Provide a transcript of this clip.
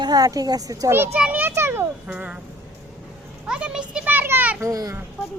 হ্যাঁ ঠিক আছে, চলো। পিৎজা নিয়ে চলো। হ্যাঁ। ওই যে মিষ্টি বার্গার। হুম।